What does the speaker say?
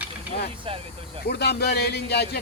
Milli servet hocam. Buradan böyle elin gelecek.